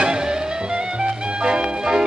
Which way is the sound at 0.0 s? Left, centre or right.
Centre.